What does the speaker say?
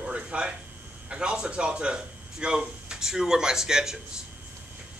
Or to cut. I can also tell it to go to where my sketch is.